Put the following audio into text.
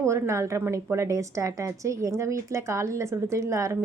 ஒரு 4:30 மணி போல் day start ஆச்சு. எங்கள் வீட்டில் காலையில் சுடுதண்ணியில்.